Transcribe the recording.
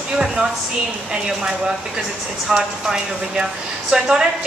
You have not seen any of my work because it's hard to find over here. So I thought I'd